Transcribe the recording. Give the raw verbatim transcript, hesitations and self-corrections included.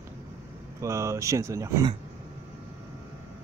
Kalau sien senyang.